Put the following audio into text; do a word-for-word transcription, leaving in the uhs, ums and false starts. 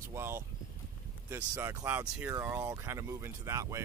As well. This uh, clouds here are all kind of moving to that way.